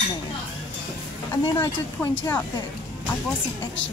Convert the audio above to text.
Man. And then I did point out that I wasn't actually